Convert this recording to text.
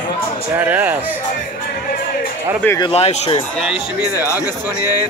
Badass. That'll be a good live stream. Yeah, you should be there. August 28th.